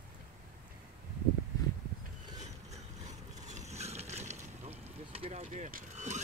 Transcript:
No, just get out there.